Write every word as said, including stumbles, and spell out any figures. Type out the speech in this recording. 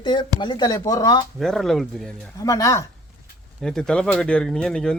மல்லித்தலையை போடுறோம். வேற லெவல் பிரியாணியா? ஆமாண்ணா. நேற்று தலப்பா கட்டியா இருக்கீங்க, இன்னைக்கு வந்து.